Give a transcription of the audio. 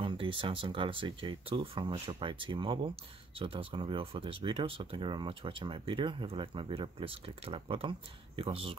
On the Samsung Galaxy J2 from Metro by T-Mobile. So that's gonna be all for this video. So thank you very much for watching my video. If you like my video, please click the like button. You can subscribe.